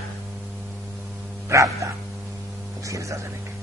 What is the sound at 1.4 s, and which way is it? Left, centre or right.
Speech, right.